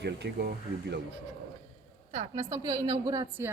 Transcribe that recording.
Wielkiego jubileuszu szkoły. Tak, nastąpiła inauguracja.